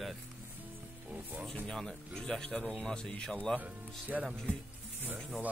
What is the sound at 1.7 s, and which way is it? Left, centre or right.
Speech, centre.